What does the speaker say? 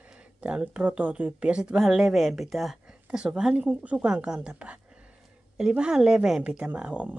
Tää on nyt prototyyppi ja sitten vähän leveämpi tää. Tässä on vähän niin kuin sukan kantapää. Eli vähän leveämpi tämä homma.